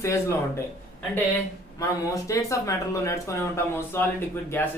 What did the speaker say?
Phase లో ఉంటాయి. అంటే మనము states of matter లో నేర్చుకునే ఉంటాము, solid, liquid, gas.